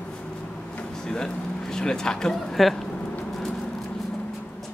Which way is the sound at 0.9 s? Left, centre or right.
Centre.